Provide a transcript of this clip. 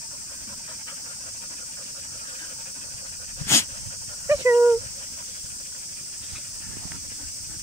Fisher.